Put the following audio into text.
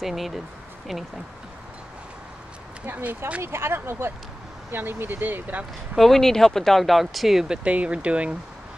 They needed anything. Yeah, I mean, if y'all need, I don't know what y'all need me to do, but I. Well, we need help with Dog Dog too, but they were doing.